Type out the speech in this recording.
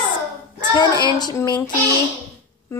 10-inch Minky.